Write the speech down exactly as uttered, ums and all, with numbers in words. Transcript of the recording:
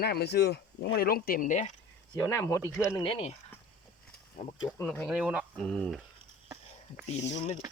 น้ำมาซื้อยังไม่ได้ลงเต็มเด้เสียวน้ำหดอีกเทื่อหนึงเด้นี่เอาบักจกมันแข็งเร็วเนาะ อืม ตีนดูไม่